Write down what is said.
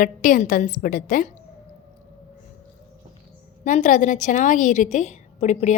ಗಟ್ಟಿ ಅಂತ ಅನಿಸ್ಬಿಡುತ್ತೆ. ನಂತರ ಅದನ್ನು ಚೆನ್ನಾಗಿ ಈ ರೀತಿ ಪುಡಿ ಪುಡಿ.